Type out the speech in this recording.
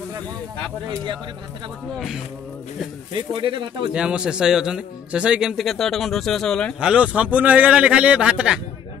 ତାପରେ ଇୟା ପରେ ଭାତଟା ବସିବ, ସେଇ କଡ଼େଇରେ ଭାତ ବସିବ। ଆମ ଶେଷାଇ ଅଛନ୍ତି। ଶେଷାଇ, କେମିତି କେତେ ବାଟ କ'ଣ ରୋଷେଇବାସ ଗଲାଣି? ହ୍ୟାଲୋ, ସମ୍ପୂର୍ଣ୍ଣ ହେଇଗଲାଣି, ଖାଲି ଭାତଟା।